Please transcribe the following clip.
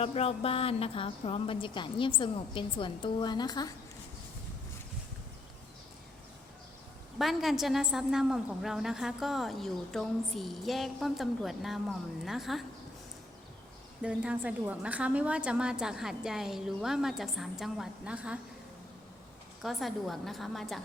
รอบๆบ้านนะคะ พร้อมบรรยากาศเงียบสงบเป็นส่วนตัวนะคะ บ้านกาญจนทรัพย์นาหม่อมของเรานะคะ ก็อยู่ตรงสี่แยกป้อมตำรวจนาหม่อมนะคะ เดินทางสะดวกนะคะ ไม่ว่าจะมาจากหาดใหญ่หรือว่ามาจาก3จังหวัดนะคะ ก็สะดวกนะคะ มาจาก